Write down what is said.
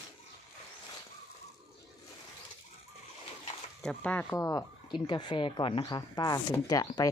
เดี๋ยวป้าก็กินกาแฟก่อนนะคะ ป้าถึงจะไป